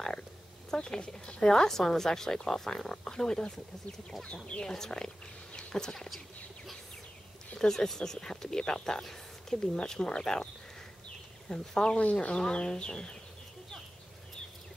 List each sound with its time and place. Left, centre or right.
0.7 s speech: centre
4.6 s speech: centre
5.6 s a sound: centre
5.9 s a sound: centre
7.5 s speech: centre
12.0 s speech: left
12.4 s speech: left